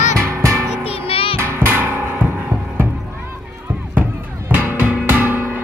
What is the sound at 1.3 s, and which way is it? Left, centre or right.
Music, right.